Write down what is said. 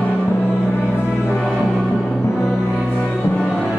(no speech)